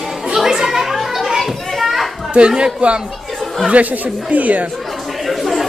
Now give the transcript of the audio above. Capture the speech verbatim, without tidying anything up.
Ty nie kłam. Grzesia się bije.